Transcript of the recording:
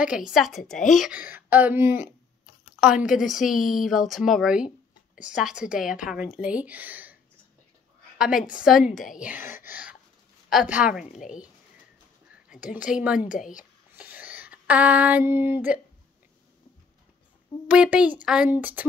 Okay, Saturday. I'm gonna see, well, tomorrow, Saturday apparently. I meant Sunday, apparently. And don't say Monday. And we're and